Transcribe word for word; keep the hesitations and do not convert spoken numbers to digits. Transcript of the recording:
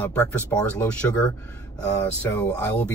Uh, breakfast bars, low sugar. Uh, so I will be